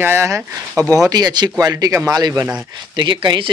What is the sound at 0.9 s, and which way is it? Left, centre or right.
Speech, right.